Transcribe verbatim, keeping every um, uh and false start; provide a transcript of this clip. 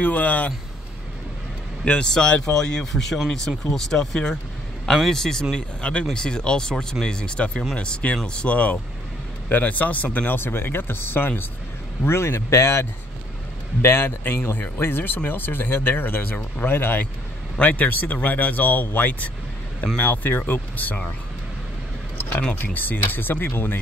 Uh, the other side for all you for showing me some cool stuff here. I'm gonna see some neat, I bet we can see all sorts of amazing stuff here. I'm gonna scan real slow. But I saw something else here, but I got the sun just really in a bad, bad angle here. Wait, is there somebody else? There's a head there. There's a right eye right there. See the right eye's all white. The mouth here. Oh, sorry. I don't know if you can see this, because some people, when they